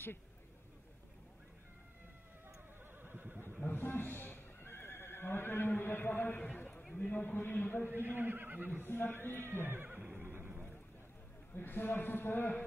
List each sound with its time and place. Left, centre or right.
3.0 s neigh: right
3.6 s neigh: left
7.1 s speech: left
7.9 s speech: right
8.8 s speech: left
9.6 s speech: right
9.8 s neigh: right
11.5 s speech: left